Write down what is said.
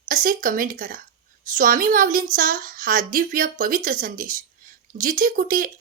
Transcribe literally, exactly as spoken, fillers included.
असे कमेंट करा. स्वामी माऊलींचा हा दिव्य पवित्र संदेश जिथे कुठे.